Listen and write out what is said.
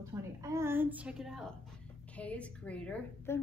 20. And check it out. K is greater than